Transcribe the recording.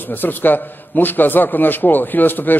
Srpska muška zakladna škola 1956.